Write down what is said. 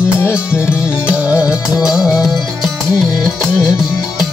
तेरी याद आई तेरी।